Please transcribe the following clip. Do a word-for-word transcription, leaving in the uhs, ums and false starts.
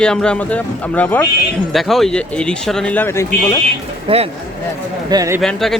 আমরা আমাদের আমরা আবার দেখাও, এই যে এই রিক্সাটা নিলাম, এটা কি বলে? ভ্যান। ভ্যান। এই ভ্যানটাকে।